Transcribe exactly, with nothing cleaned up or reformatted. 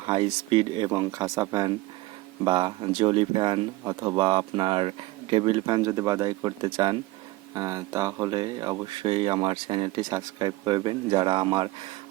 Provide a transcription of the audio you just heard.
High speed এবং খাসা fan বা জলি ফ্যান অথবা আপনার টেবিল ফ্যান যদি বাধাই করতে চান, তাহলে অবশ্যই আমার চ্যানেলটি সাবস্ক্রাইব করবেন। যারা আমার।